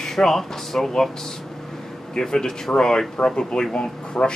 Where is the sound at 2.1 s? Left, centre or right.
Left.